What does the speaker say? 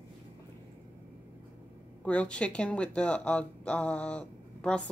Grilled chicken with the Brussels.